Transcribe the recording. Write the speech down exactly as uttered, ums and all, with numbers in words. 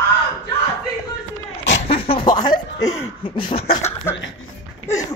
What?